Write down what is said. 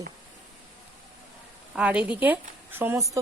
আর এদিকে সমস্ত।